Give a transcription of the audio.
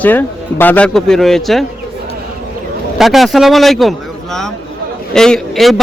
বাঁধাকপি রয়েছে। কাকা আসসালামু আলাইকুম। এই।